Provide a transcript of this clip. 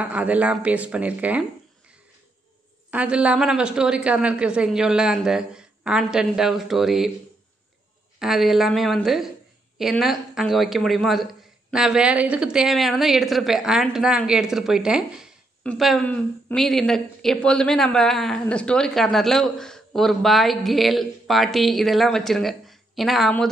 அதெல்லாம் பேஸ்ட் பண்ணியிருக்கேன். அது இல்லாமல் நம்ம ஸ்டோரி கார்னருக்கு செஞ்சோம்ல அந்த and and tau story, அது எல்லாமே வந்து என்ன அங்கே வைக்க முடியுமோ அது. நான் வேறு இதுக்கு தேவையானதை எடுத்துகிட்டு போய் ஆண்ட்னா அங்கே எடுத்துகிட்டு போயிட்டேன். இப்போ மீதி இந்த எப்பொழுதுமே நம்ம இந்த ஸ்டோரி கார்னரில் ஒரு பாய், கேர்ள், பாட்டி இதெல்லாம் வச்சுருங்க. ஏன்னா அமுது.